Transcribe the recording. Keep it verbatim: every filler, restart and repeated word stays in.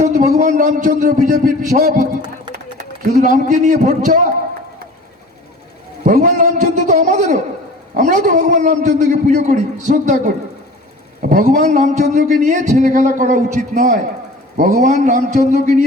ভগবান রামচন্দ্র বিজেপির সভাপতি, শুধু রামকে নিয়ে ভোট চাওয়া? ভগবান রামচন্দ্র তো আমাদেরও, আমরাও তো ভগবান রামচন্দ্রকে পুজো করি, শ্রদ্ধা করি। ভগবান রামচন্দ্রকে নিয়ে ছেলে খেলা করা উচিত নয়। ভগবান রামচন্দ্রকে নিয়ে।